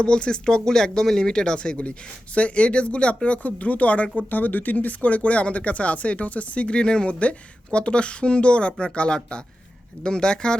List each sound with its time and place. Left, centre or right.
0.0 s speech: left
4.3 s speech: left